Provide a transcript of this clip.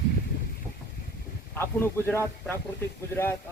આપણું ગુજરાત, પ્રાકૃતિક ગુજરાત.